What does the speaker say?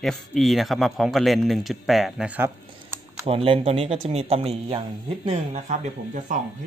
FE นะครับมาพร้อมกับเลนส์ 1.8 นะครับ ส่วนเลนส์ตัวนี้ก็จะมีตำหนิอย่างนิดนึงนะครับ เดี๋ยวผมจะส่องให้